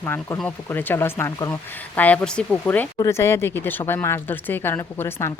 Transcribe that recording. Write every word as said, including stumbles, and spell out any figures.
স্নান করবো পুকুরে, চলো স্নান করবো। তাই পড়ছি পুকুরে। পুকুরে যাইয়া দেখি যে সবাই মাছ ধরছে, এই কারণে পুকুরে স্নান।